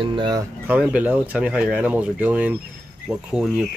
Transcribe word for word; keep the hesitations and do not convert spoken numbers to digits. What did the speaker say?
And uh, comment below, tell me how your animals are doing, what cool new